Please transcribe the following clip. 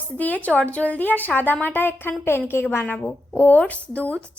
দিয়ে চটজলদি আর সাদা মাটা একখান প্যানকেক বানাবো। ওটস, দুধ,